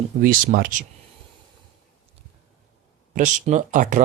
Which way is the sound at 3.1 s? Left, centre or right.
Right.